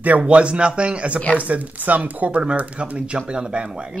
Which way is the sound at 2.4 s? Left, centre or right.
Centre.